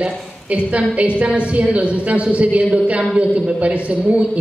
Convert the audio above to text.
Se están sucediendo cambios que me parece muy